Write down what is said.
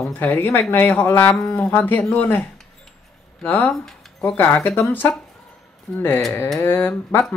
Tổng thể thì cái mạch này họ làm hoàn thiện luôn này. Đó, có cả cái tấm sắt để bắt.